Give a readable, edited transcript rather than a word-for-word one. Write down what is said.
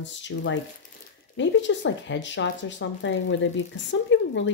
To like maybe just like headshots or something where they be, because some people really